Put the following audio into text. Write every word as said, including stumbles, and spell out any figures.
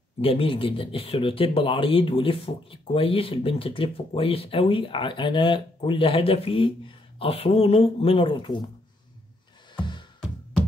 جميل جدا. السولوتيب العريض ولفه كويس، البنت تلفه كويس قوي. أنا كل هدفي اصونه من الرطوبة.